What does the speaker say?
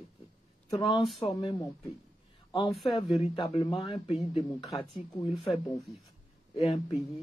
Transformer mon pays, en faire véritablement un pays démocratique où il fait bon vivre et un pays.